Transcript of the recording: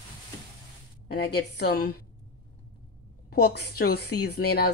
And I get some pork stew seasoning as